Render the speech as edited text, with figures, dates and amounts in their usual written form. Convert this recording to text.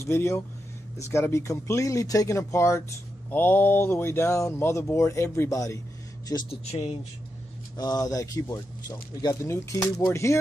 Video. It's got to be completely taken apart all the way down, motherboard, everybody, just to change that keyboard. So we got the new keyboard here.